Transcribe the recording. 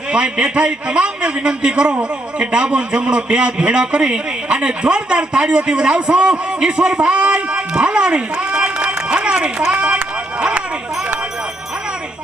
તો અહીં બેઠા એ તમામને વિનંતી કરો કે ડાબો ને જમણો બે હાથ ભેળા કરી અને જોરદાર તાળીઓથી વધાવશો. ઈશ્વરભાઈ ભાલાણી, ભાલાણી, ભાલાણી, ભાલાણી.